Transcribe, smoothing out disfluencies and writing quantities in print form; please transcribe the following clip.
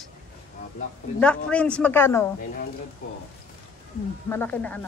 Black Prince. Black Prince, magkano? 900 po. Malaki na anak.